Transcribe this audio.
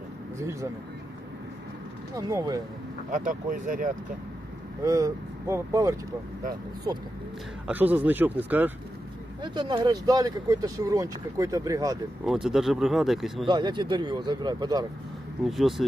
С гильзами. Ну, новые. А такой зарядка? Пауэр типа. Да. Сотка. А що за значок, не скажеш? Это награждали какой-то шеврончик какой-то бригады. О, це даже бригада якась. Да, я тебе дарю его, забирай, подарок. Нічого собі.